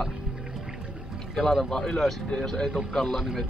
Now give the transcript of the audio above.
Kelata vaan ylös ja jos ei tuu kalaa, niin me.